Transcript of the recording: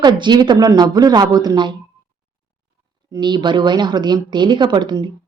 జీవితంలో నవ్వులు రాబోతున్నాయి. నీ బరువైన హృదయం తేలిక పడుతుంది.